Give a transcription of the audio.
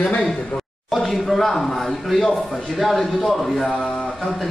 Oggi in programma i playoff Acireale Due Torri a Caltanissetta.